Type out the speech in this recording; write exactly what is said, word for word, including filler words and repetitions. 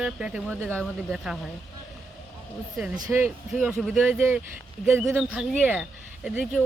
পেটের মধ্যে গায়ের মধ্যে ব্যথা হয়, বুঝছেন? সেই সেই অসুবিধা হয় যে গ্যাস গুদাম থাকিয়ে এদিকে।